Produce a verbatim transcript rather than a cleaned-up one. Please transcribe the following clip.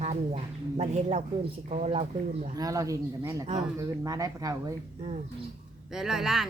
พันว่ะมันเห็นเราคืนสิขอเราคืนว่ะ แล้วเราเห็นกับแม่นแหละก็คืนมาได้ปะเฒ่าเว้ย อ่า แต่ร้อยล้าน.